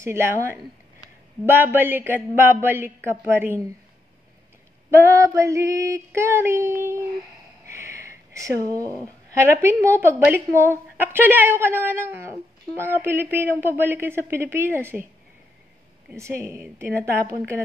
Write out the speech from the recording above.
Silawan, babalik at babalik ka pa rin. Babalik ka rin. So, harapin mo, pagbalik mo. Actually, ayaw ka na nga ng mga Pilipinong pabalikin sa Pilipinas eh. Kasi tinatapon ka na.